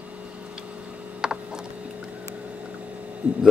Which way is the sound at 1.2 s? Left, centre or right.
Centre.